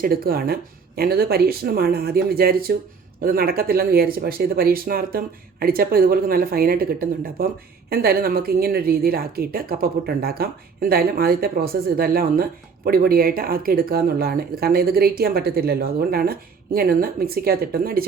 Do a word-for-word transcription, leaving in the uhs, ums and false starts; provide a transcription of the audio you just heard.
എടുക്കുകയാണ്. ഞാനത് പരീക്ഷണമാണ്. ആദ്യം വിചാരിച്ചു അത് നടക്കത്തില്ലെന്ന് വിചാരിച്ചു. പക്ഷേ ഇത് പരീക്ഷണാർത്ഥം അടിച്ചപ്പോൾ ഇതുപോലെ നല്ല ഫൈനായിട്ട് കിട്ടുന്നുണ്ട്. അപ്പം എന്തായാലും നമുക്ക് ഇങ്ങനൊരു രീതിയിലാക്കിയിട്ട് കപ്പപ്പുട്ടുണ്ടാക്കാം. എന്തായാലും ആദ്യത്തെ പ്രോസസ്സ് ഇതെല്ലാം ഒന്ന് പൊടി പൊടിയായിട്ട് ആക്കിയെടുക്കുക എന്നുള്ളതാണ്. കാരണം ഇത് ഗ്രേറ്റ് ചെയ്യാൻ പറ്റത്തില്ലല്ലോ, അതുകൊണ്ടാണ് ഇങ്ങനൊന്ന് മിക്സിക്കകത്തിട്ടൊന്ന് അടിച്ച്.